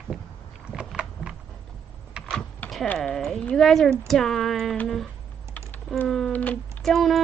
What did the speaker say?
Okay, you guys are done. Madonna.